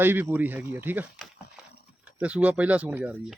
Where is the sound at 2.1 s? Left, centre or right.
Right.